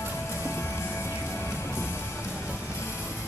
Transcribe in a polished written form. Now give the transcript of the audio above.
(no speech)